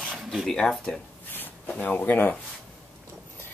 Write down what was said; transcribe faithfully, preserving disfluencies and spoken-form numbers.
Do the aft end. Now we're gonna